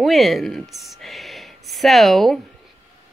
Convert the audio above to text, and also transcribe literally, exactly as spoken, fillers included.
Wins. So,